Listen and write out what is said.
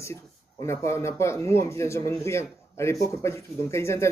C'est tout. On n'a pas, nous, on vit dans un monde bruyant. À l'époque, pas du tout. Donc quand ils entendent